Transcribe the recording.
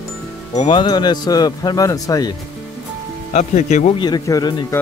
5만원에서 8만원 사이. 앞에 계곡이 이렇게 흐르니까.